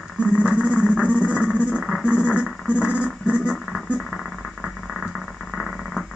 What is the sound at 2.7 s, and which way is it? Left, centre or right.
Dog, centre.